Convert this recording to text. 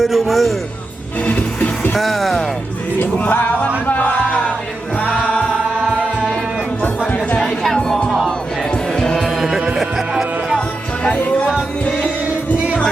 ดูมือ กุมภาวันวาเลนไทน์ ใจแค่มองแก่ ใจดวงนี้ที่